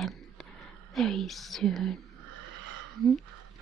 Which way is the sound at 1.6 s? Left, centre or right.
Right.